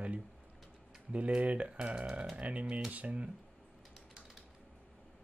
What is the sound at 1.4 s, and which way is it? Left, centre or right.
Speech, right.